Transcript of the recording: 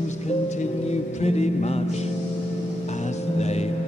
Continue pretty much as they